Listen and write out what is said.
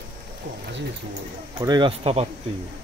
ここはマジですごいわ。これがスタバっていう。